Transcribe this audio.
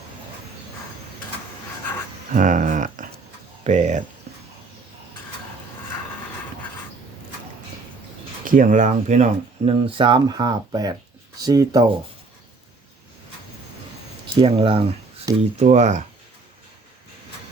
58 เคียงลางพี่น้อง 1358 สี่โต เคียงลางสี่ตัว